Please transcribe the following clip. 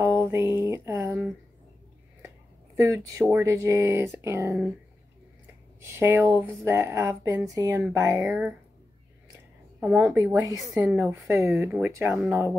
All the food shortages and shelves that I've been seeing bare, I won't be wasting no food, which I'm not a